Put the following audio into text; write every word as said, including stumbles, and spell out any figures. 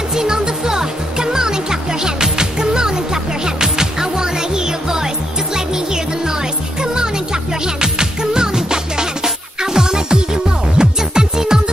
Dancing on the floor. Come on and clap your hands. Come on and clap your hands. I wanna hear your voice. Just let me hear the noise. Come on and clap your hands. Come on and clap your hands. I wanna give you more. Just dancing on the